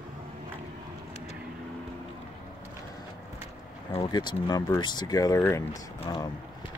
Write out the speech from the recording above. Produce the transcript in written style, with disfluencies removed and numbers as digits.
I will get some numbers together and